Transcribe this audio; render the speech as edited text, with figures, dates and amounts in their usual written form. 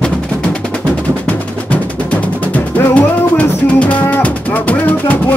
Eu amo esse lugar, aguenta.